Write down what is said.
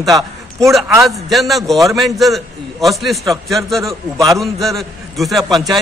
पूण आज जेन्ना गव्हर्मेंट जर असली स्ट्रक्चर जर उबारून जर दुसऱ्या पंचायत.